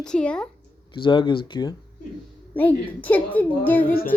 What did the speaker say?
Gözüküyor? Güzel gözüküyor. Ne kötü gözüküyor.